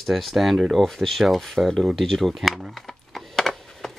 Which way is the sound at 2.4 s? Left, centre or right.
Centre.